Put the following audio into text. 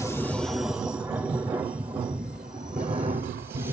(no speech)